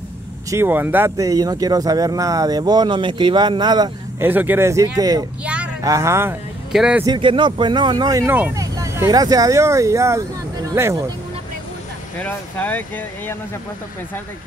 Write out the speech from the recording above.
Chivo, andate y no quiero saber nada de vos, no me escribas nada. Eso quiere decir que... Ajá. Quiere decir que no, pues no, no y no. Que gracias a Dios y ya lejos. Tengo una pregunta. Pero sabe que ella no se ha puesto a pensar de que